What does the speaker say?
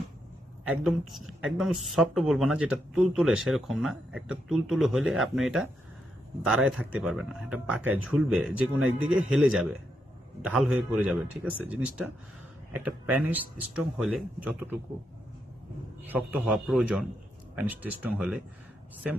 একদম একদম সফট বলবো না, যেটা তুলতুলে সেরকম না, একটা তুলতুলে হলে আপনি এটা দাঁড়ায় থাকতে পারবেন না, এটা পাকায় ঝুলবে, যে কোনো একদিকে হেলে যাবে, ঢাল হয়ে পড়ে যাবে, ঠিক আছে। জিনিসটা একটা প্যানিস স্ট্রং হলে যতটুকু শক্ত হওয়া প্রয়োজন, প্যানিসটা স্ট্রং হলে সেম।